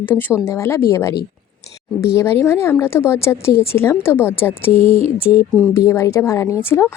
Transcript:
একদম সন্ধেবেলা বিয়েবাড়ি। বিয়েবাড়ি মানে আমরা তো বরযাত্রী গেছিলাম, তো বরযাত্রী যে বিয়েবাড়িটা ভাড়া নিয়েছিল।